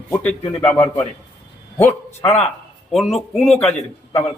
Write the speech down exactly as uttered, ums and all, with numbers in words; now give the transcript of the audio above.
ভোটের জন্য ব্যবহার করে, ভোট ছাড়া অন্য কোনো কাজের ব্যবহার।